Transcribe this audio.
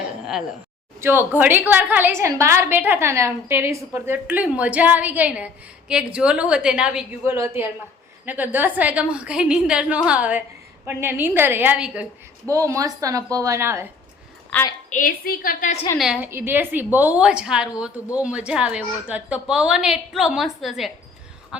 હાલો, જો ઘડીક વાર ખાલી છે ને બહાર બેઠા હતા ને આમ ટેરેસ ઉપર, તો એટલી મજા આવી ગઈ ને કે એક ઝોલું હતું એને આવી ગયું. બોલો, અત્યારમાં નકર 10 વાગ્યામાં કઈ નીંદર ન આવે, પણ ને નીંદર આવી ગઈ. બહુ મસ્તનો પવન આવે. આ એસી કરતાં છે ને એ દેશી બહુ જ સારું હતું, બહુ મજા આવે એવું હતું. આજ તો પવન એટલો મસ્ત છે. આમ.